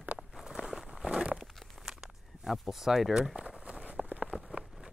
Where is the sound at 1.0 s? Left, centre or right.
Right.